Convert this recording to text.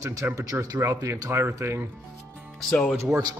Temperature throughout the entire thing. So it works.